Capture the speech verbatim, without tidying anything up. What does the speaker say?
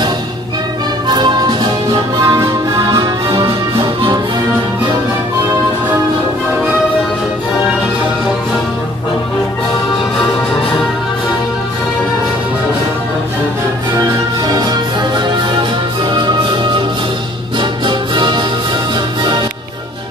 (no speech)